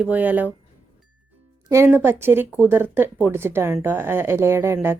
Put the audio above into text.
പോയാലോ? ഞാനിന്ന് പച്ചരി കുതിർത്ത് പൊടിച്ചിട്ടാണ് കേട്ടോ ഇലയട ഉണ്ടാക്കുന്നത്.